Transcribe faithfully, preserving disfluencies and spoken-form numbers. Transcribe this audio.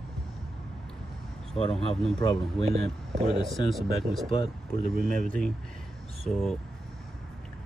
So I don't have no problem when I put the sensor back in the spot, put the rim, everything. So.